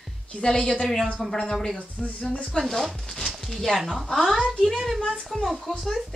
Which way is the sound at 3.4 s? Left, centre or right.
Centre.